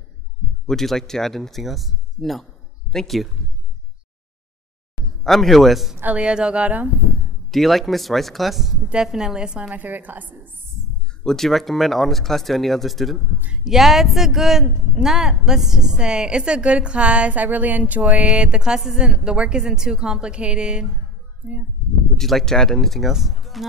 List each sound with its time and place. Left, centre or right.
0.7 s speech: centre
5.2 s speech: centre
6.1 s a woman's voice: centre
7.5 s a woman's voice: centre; by 10.5 s right
11.2 s a woman's voice: centre; by 18.2 s right
18.2 s a woman's voice: centre
22.1 s speech: centre